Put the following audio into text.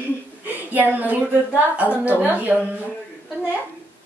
Yanına Burada da sanırım. Bu ne?